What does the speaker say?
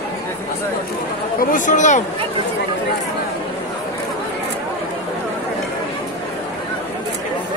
সবুজ সরে দাও।